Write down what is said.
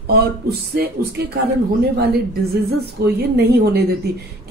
और उससे उसके कारण होने वाले डिजीजेस को ये नहीं होने देती।